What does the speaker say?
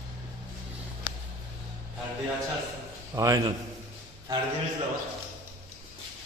Perdeyi açarsın. Aynen. Perdemiz de var.